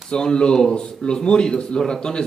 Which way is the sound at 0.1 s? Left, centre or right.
Left.